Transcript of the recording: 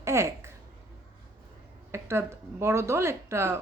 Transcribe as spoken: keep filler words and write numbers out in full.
এক, একটা বড় দল, একটা।